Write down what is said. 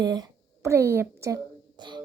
Burayı yapacak.